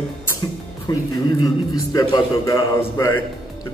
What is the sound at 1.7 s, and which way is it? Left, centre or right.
A man's voice, centre.